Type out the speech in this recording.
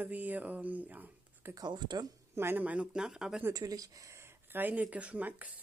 Wie ja, gekaufte, meiner Meinung nach. Aber es ist natürlich reine Geschmacks.